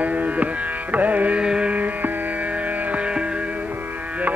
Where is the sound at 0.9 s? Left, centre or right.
Right.